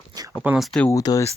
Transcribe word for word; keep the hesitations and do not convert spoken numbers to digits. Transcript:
Opona z tyłu to jest.